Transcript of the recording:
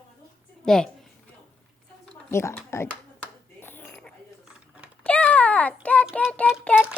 네. 네가.